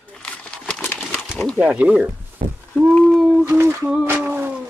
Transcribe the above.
What we got here? Ooh, hoo, hoo.